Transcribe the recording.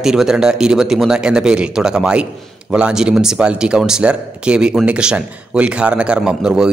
2022-23 എന്ന പേരിൽ തുടക്കമായി. Valanchery Municipality councillor KV Unnikrishnan ഉദ്ഘാടന കർമ്മം നിർവഹിച്ചു.